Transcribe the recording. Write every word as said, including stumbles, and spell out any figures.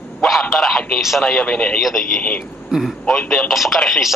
Waxa qaraxa geysanayaba inay iyada yihiin oo dee qof qaraxiisa.